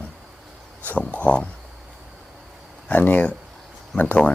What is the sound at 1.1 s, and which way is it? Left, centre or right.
Speech, left.